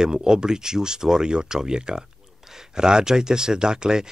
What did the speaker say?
Obličju stvorio čovjeka. Rađajte se dakle.